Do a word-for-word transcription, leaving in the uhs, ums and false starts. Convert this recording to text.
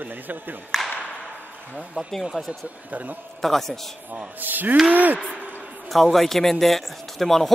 れ何喋ってるの？バッティングの解説。誰の？高橋選手。ああ、シュート。顔がイケメンで、とてもあの。